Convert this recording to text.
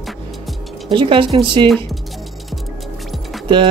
As you guys can see, the